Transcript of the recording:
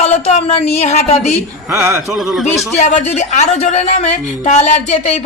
চলো তো আমরা নিয়ে হাঁটা দিই। হ্যাঁ হ্যাঁ, চলো চলো চলো। বৃষ্টি আবার যদি আরো জোরে নামে তাহলে আর যেতেই।